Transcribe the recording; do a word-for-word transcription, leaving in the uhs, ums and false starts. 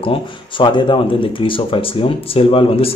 இருக்கும். ஸோ அதே தான் வந்து இந்த கிரீசோஃபைட்ஸ்லையும் செல்வால் வந்து.